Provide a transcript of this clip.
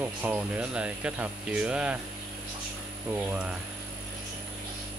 Một hồ nữa là kết hợp giữa rùa.